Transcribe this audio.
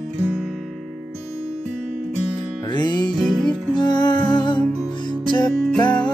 Ri yit ngam chep ta.